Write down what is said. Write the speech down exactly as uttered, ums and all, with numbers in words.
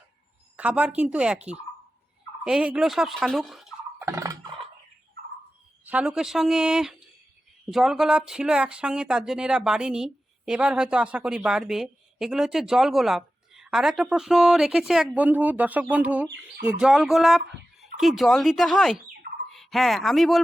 খাবার কিন্তু একই। এইগুলো সব শালুক, শালুকের সঙ্গে জল গোলাপ ছিল একসঙ্গে, তার জন্য এরা বাড়েনি, এবার হয়তো আশা করি বাড়বে। এগুলো হচ্ছে জল গোলাপ। আর একটা প্রশ্ন রেখেছে এক বন্ধু, দর্শক বন্ধু, যে জল গোলাপ কি জল দিতে হয়? হ্যাঁ, আমি বলবো।